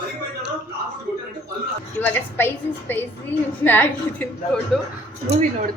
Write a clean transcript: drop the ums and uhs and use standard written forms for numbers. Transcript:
ಇವಾಗ spicy spicy Maggi ತಿನ್ಕೊಂಡು movie ನೋಡ್ತಾ.